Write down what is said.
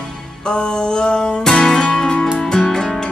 Alone.